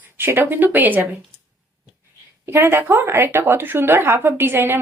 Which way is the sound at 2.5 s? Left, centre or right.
Right.